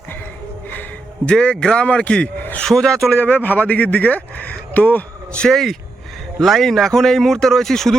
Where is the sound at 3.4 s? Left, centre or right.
Left.